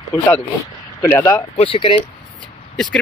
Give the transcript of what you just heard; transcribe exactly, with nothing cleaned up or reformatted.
उल्टा दूंगा। तो लिहाजा कोशिश करें इस।